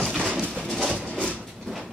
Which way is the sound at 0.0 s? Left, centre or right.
Centre.